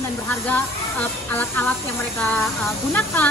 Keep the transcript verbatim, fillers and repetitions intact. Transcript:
Dan berharga, alat-alat yang mereka uh, gunakan.